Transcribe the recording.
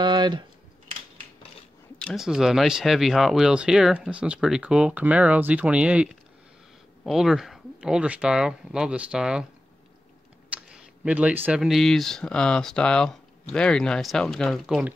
This is a nice heavy Hot Wheels here. This one's pretty cool. Camaro Z28. Older style. Love this style. Mid-late 70s style. Very nice. That one's going to go in the